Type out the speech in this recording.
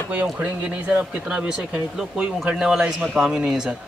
कोई उखड़ेंगे नहीं सर, आप कितना भी इसे खींच लो, कोई उखड़ने वाला इसमें काम ही नहीं है सर।